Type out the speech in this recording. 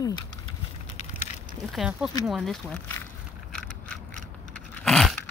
Okay, I'm supposed to be going this way.